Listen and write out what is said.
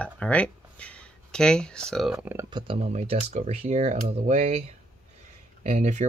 All right. Okay, so I'm gonna put them on my desk over here out of the way. And if you're